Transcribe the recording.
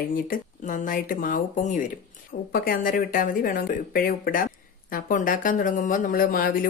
കഴിഞ്ഞിട്ട് നന്നായിട്ട് മാവ് പൊങ്ങി വരും. ഉപ്പൊക്കെ അന്നേരം ഇട്ടാൽ മതി, വേണമെങ്കിൽ ഇപ്പോഴേ ഉപ്പിടാം. അപ്പം ഉണ്ടാക്കാൻ തുടങ്ങുമ്പോൾ നമ്മൾ മാവിൽ